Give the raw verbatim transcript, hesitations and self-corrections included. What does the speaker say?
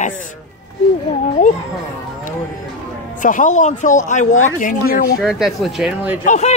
Yes. So how long till I walk in here? A shirt that's legitimately just. Oh, hey.